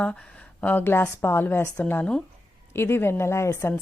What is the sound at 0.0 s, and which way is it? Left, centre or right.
A woman's voice, centre.